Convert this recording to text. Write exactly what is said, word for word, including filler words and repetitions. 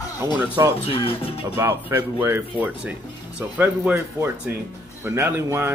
I want to talk to you about February fourteenth. So February fourteenth, Finale Wine.